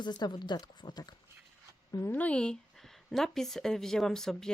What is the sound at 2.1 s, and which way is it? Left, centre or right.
Speech, centre.